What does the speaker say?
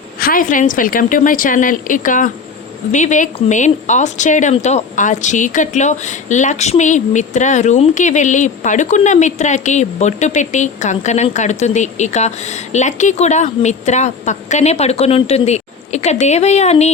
Hi friends, welcome to my channel. ఇక Vivek main of చేయడంతో ఆ చీకట్లో లక్ష్మి మిత్ర రూమ్కి వెళ్ళి పడుకున్న మిత్రకి బొట్టు పెట్టి కంకణం కడుతుంది. ఇక లక్కీ కూడా మిత్ర పక్కనే పడుకొని ఉంటుంది. ఇక దేవయాని.